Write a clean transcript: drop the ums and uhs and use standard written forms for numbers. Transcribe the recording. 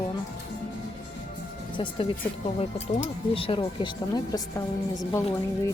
Це 100% котон і широкі штани представлені з балонів.